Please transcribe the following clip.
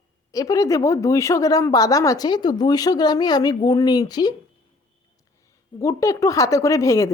এরপরে দেবো 200 গ্রাম বাদাম আছে, তো 200 গ্রামই আমি গুড় নিয়েছি। গুড়টা একটু হাতে করে ভেঙে দেবো।